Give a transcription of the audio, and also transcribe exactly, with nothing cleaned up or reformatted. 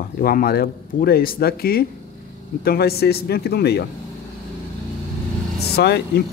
O amarelo puro é esse daqui. Então vai ser esse bem aqui do meio, ó. Só